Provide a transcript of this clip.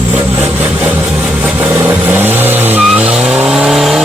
(no speech)